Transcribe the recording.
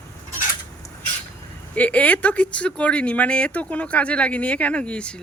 এ তো কিচ্ছু করিনি, মানে এ তো কোনো কাজে লাগেনি, এ কেন গিয়েছিল?